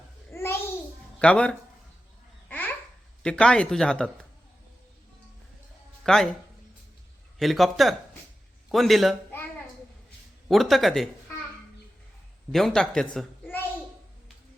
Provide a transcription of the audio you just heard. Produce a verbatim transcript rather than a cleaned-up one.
नाही. का बर? ते काय आहे तुझ्या हातात? काय आहे? हेलिकॉप्टर कोण दिलं? उडतं का ते? देऊन टाक त्याचं. नाही.